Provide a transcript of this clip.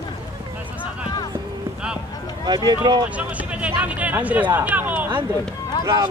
Vai Pietro. Facciamoci vedere, Davide, Andrea, Andrea. Bravo.